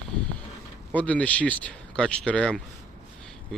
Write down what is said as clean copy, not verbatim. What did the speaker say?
1,6 К4М.